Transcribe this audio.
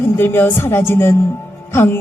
흔들며 사라지는 강.